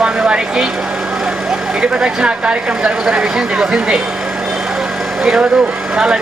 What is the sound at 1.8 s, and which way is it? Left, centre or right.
Speech, centre.